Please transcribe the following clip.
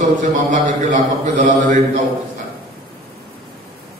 उनसे मामला करके लाकअप में डला दे रहे इनका वो किस्सा।